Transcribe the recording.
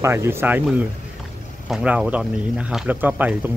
ไปอยู่ซ้ายมือ ของเราตอนนี้นะครับ แล้วก็ไปตรง